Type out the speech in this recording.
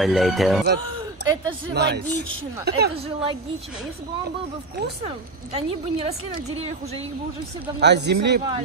Later. Это же логично, это же логично. Если бы он был бы вкусным, они бы не росли на деревьях уже, их бы уже все давно А с земли.